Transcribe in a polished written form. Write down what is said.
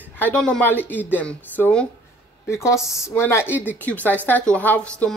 I don't normally eat them, so because when I eat the cubes, I start to have stomach.